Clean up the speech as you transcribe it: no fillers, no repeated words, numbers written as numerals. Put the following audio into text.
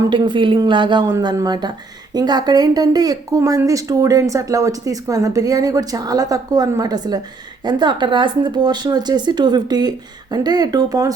Vomiting feeling లాగా ఉందన్నమాట. ఇంకా అక్కడ ఏంటంటే ఎక్కువ మంది స్టూడెంట్స్ అట్లా వచ్చి తీసుకున్నారు. బిర్యానీ కూడా చాలా తక్కువ అనమాట. అసలు ఎంత అక్కడ రాసింది పోర్షన్ వచ్చేసి 250, అంటే 2 పౌండ్స్.